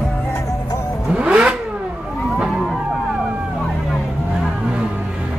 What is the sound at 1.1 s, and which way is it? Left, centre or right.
Vehicle, centre.